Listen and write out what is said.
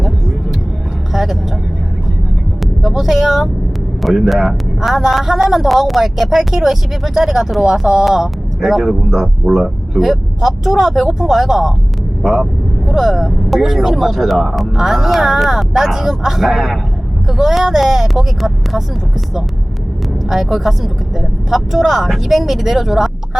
가야겠죠. 여보세요? 어딘데? 아, 나 하나만 더 하고 갈게. 8kg에 12불짜리가 들어와서. 애 계속 운다. 몰라. 그거. 밥 줘라. 배고픈 거 아이가? 밥? 그래. 50mm 그게 엄마 먹어. 찾아. 엄마. 아니야. 나 지금 네. 그거 해야 돼. 거기 갔으면 좋겠어. 아니, 거기 갔으면 좋겠대. 밥 줘라. 200ml 내려줘라.